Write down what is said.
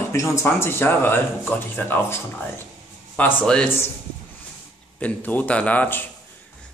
Ich bin schon 20 Jahre alt. Oh Gott, ich werde auch schon alt. Was soll's? Ich bin toter Latsch.